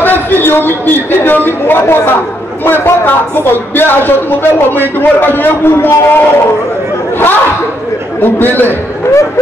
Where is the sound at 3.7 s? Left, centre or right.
Left.